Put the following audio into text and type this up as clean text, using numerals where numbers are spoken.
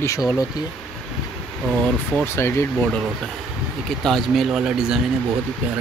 Shawl होती है और 4 साइडेड बॉर्डर होता है। देखिए ताजमहल वाला डिज़ाइन है, बहुत ही प्यारा।